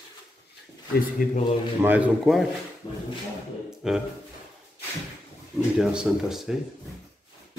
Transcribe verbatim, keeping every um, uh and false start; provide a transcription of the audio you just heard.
Esse aqui provavelmente. Mais um quarto. Mais um quarto aí. É. E tem a Santa Ceia.